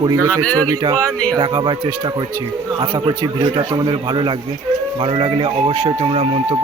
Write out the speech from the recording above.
পরিবেশের ছবিটা দেখাবার চেষ্টা করছি। আশা করছি ভিডিওটা তোমাদের ভালো লাগবে। ভালো লাগলে অবশ্যই তোমরা মন্তব্য।